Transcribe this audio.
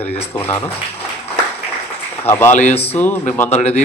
తెలియజేస్తూ ఉన్నాను. ఆ బాలయేసు మిమ్మందరినీ.